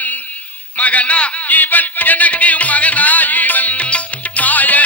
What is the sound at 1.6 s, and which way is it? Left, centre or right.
Music, left.